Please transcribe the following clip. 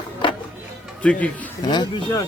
তুই কি? হ্যাঁ।